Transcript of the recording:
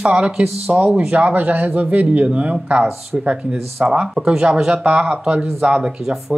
Falaram que só o Java já resolveria, não é um caso. Se clicar aqui em desinstalar, porque o Java já está atualizado aqui, já foi.